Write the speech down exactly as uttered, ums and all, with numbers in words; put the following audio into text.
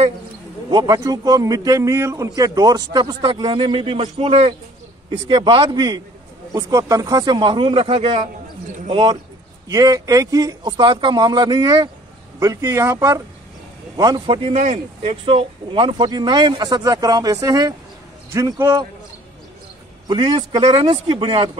वो बच्चों को mid day meal उनके डोर स्टेप्स तक लेने में भी मशगूल है। इसके बाद भी उसको तनख्वाह से महरूम रखा गया। और ये एक ही उस्ताद का मामला नहीं है, बल्कि यहाँ पर एक सौ उनतालीस एक सौ उनतालीस असातिज़ा कराम ऐसे हैं जिनको पुलिस क्लियरेंस की बुनियाद पर।